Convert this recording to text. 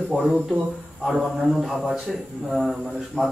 পরেও তো আরো অন্যান্য ধাপ আছে, মানে।